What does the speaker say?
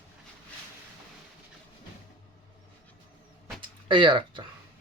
এই আর একটা।